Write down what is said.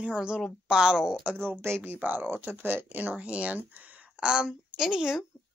Her little bottle, a little baby bottle to put in her hand. Anywho.